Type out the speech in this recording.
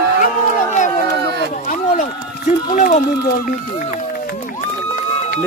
Amolo simple ko mumbol dutu.